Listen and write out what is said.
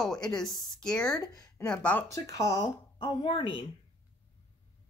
It is scared and about to call a warning.